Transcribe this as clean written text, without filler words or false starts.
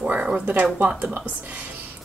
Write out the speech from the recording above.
For, or that I want the most.